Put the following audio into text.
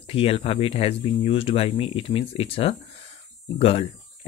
The alphabet has been used by me, it means it's a girl.